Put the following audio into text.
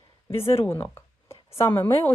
Візерунок. Саме ми